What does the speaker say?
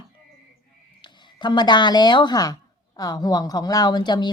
ธรรมดาแล้วค่ะ ห่วงของเรามันจะมี